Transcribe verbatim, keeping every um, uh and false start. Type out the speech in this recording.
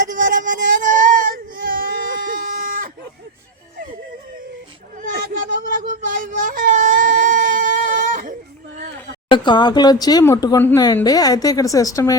కాకులు వచ్చి ముట్టుకుంటున్నాయండి. అయితే ఇక్కడ సిస్టమ్.